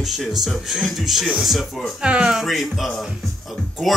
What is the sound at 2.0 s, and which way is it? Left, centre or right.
Speech, centre.